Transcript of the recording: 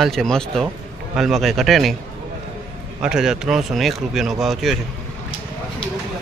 માલ છે મસ્ત, માલમાં કંઈ ઘટે નહીં. 8301 રૂપિયાનો ભાવ થયો છે.